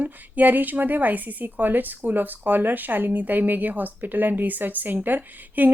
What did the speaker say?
या रीचमध्ये YCC College, School of Scholars, Shalinitai Meghe Hospital and Research Centre, Hingna.